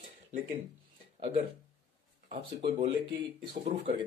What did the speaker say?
लेकिन अगर आपसे कोई बोले कि इसको प्रूफ करके।